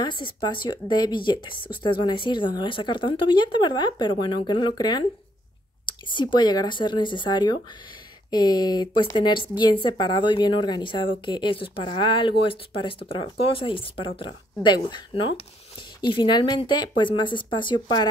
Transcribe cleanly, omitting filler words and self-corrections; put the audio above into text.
Más espacio de billetes. Ustedes van a decir, ¿dónde voy a sacar tanto billete, verdad? Pero bueno, aunque no lo crean, sí puede llegar a ser necesario pues tener bien separado y bien organizado que esto es para algo, esto es para esta otra cosa y esto es para otra deuda, ¿no? Y finalmente, pues más espacio para